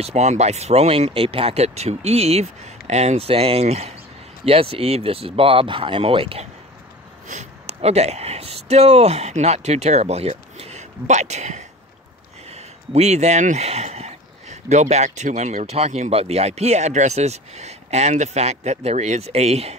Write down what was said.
Respond by throwing a packet to Eve and saying, yes, Eve, this is Bob, I am awake. Okay, still not too terrible here. But we then go back to when we were talking about the IP addresses and the fact that there is a